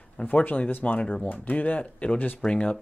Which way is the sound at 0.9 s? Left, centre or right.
Left.